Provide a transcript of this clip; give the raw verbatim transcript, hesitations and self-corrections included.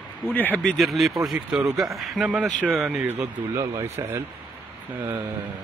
واللي يحب يدير les projecteurs وكاع، حنا ماناش يعني ضد ولا، الله يسهل. آه.